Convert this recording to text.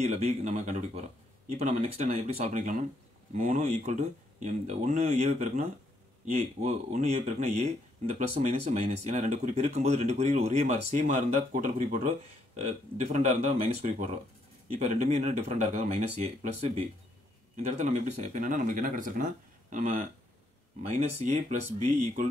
இல்லை பி நம்ம கண்டுபிடிக்க போகிறோம். இப்போ நம்ம நெக்ஸ்ட் என்ன எப்படி சால்வ் பண்ணிக்கலாம்னா, 3 ஈக்குவல் டு 1 ஏ பெருக்குனா ஏ, 1 ஏ பெருக்குனா ஏ, இந்த plus minus minus. ஏன்னா ரெண்டு குறி பெருக்கும்போது ரெண்டு குறிகள் ஒரே மாதிரி சேமாக இருந்தால் கூட்டல் குறி போடுறோம், டிஃப்ரெண்ட்டாக இருந்தால் மைனஸ் குறி போடுறோம். இப்போ ரெண்டுமே என்ன டிஃப்ரெண்ட்டாக இருக்கிறது, மைனஸ் ஏ ப்ளஸ் பி. இந்த இடத்துல நம்ம எப்படி இப்போ என்னன்னா நமக்கு என்ன கிடச்சிருக்குன்னா, நம்ம minus A plus B equal.